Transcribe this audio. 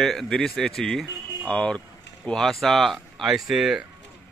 दृश्य अछि और कुहासा आइ से।